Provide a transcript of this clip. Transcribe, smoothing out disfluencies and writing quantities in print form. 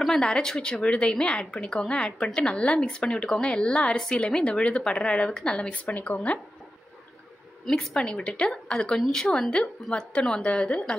அப்புறமா இந்த அரைச்சி வச்ச விழுதையுமே ஆட் பண்ணிக்கோங்க. ஆட் பண்ணிட்டு நல்லா மிக்ஸ் பண்ணி விட்டுக்கோங்க. எல்லா அரிசியிலையுமே இந்த விழுது படுற அளவுக்கு நல்லா மிக்ஸ் பண்ணிக்கோங்க. மிக்ஸ் பண்ணி விட்டுட்டு அது கொஞ்சம் வந்து வற்றணும். அந்த இது.